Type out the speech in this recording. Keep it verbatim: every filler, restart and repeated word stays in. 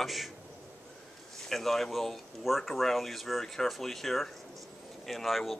And I will work around these very carefully here, and I will